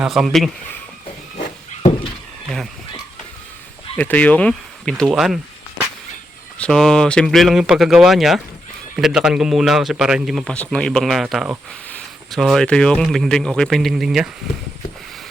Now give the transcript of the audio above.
Kambing. Yan. Ito yung pintuan. So, simple lang yung pagkagawa niya. Pinadlakan ko muna kasi para hindi mapasok ng ibang tao. So, ito yung dingding. Okay pa yung dingding niya.